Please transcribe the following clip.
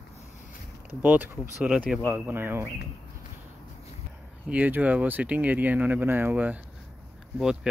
तो बहुत खूबसूरत ये बाग बनाया हुआ है। ये जो है वो सिटिंग एरिया इन्होंने बनाया हुआ है, बहुत प्यारा।